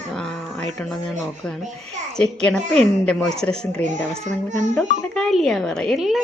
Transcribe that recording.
ആയിട്ടുണ്ടോ എന്ന് ഞാൻ നോക്കുകയാണ്, ചെക്ക് ചെയ്യണം. അപ്പോൾ എന്റെ മോയ്സ്ചറൈസിങ് ക്രീമിന്റെ അവസ്ഥ നിങ്ങൾ കണ്ടോ, പിന്നെ കാലിയാവാറ് എല്ലാം.